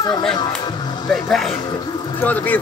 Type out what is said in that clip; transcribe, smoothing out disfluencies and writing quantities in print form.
Bang, bang. Show the beautiful.